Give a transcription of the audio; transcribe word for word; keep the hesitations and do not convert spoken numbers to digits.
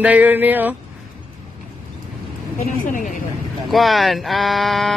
Dayon ni oh. Kuan, ah.